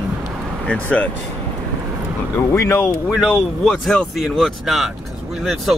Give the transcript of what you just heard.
And such. We know what's healthy and what's not, because we live so